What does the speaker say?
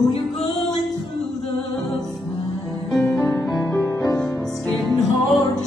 You're going through the fire. It's getting hard to